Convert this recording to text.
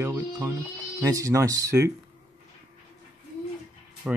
Velvet kind of. And there's his nice suit. Very